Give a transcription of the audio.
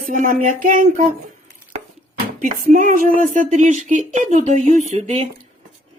Вона м'якенька, підсмажилася трішки і додаю сюди.